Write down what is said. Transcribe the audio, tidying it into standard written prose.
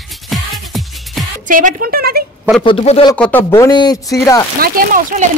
చేయబట్టుకుంటాను అది. మరి పొద్దు పొద్దుల కొత్త బోని చీర. నాకేం అవసరం లేదు.